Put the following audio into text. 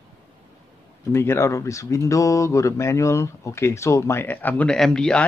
Let me get out of this window, go to manual. Okay, so I'm going to MDI.